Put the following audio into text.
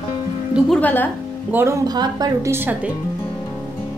দুপুরবেলা গরম ভাত বা রুটির সাথে।